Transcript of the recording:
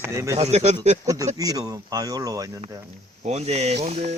네 매 중에서도 근데 위로 많이 올라와 있는데. 뭔데? 뭔데?